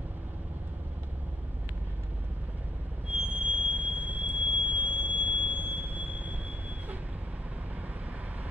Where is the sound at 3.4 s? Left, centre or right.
Right.